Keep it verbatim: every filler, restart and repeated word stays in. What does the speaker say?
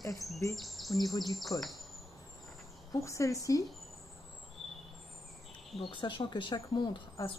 F B au niveau du code. Pour celle-ci, donc sachant que chaque montre a son